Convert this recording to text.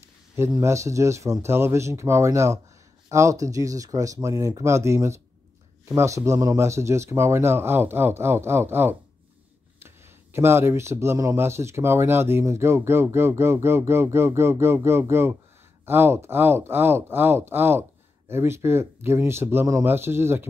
Hidden messages from television. Come out right now. Out in Jesus Christ's mighty name. Come out, demons. Come out, subliminal messages. Come out right now. Out, out, out, out, out. Come out, every subliminal message. Come out right now, demons. Go, go, go, go, go, go, go, go, go, go, go. Out, out, out, out, out. Every spirit giving you subliminal messages, I